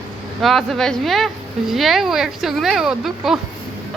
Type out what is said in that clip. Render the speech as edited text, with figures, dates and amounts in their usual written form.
A weźmie? Wzięło, jak wciągnęło, dupo.